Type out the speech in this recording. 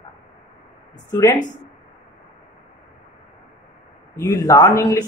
Students, you learn English.